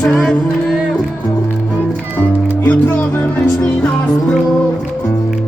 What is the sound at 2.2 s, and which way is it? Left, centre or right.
Music, left.